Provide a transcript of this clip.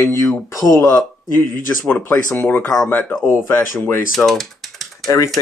You pull up, you just want to play some Mortal Kombat the old-fashioned way. So everything.